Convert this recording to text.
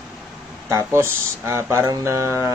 Tapos parang na